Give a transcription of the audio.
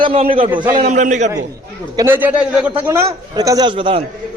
আমরা এমনি কাটবো, চলেন আমরা এমনি কাটবো। কেন এই যে এটা রেকর্ড থাকবো না, এটা কাজে আসবে, দাঁড়ান।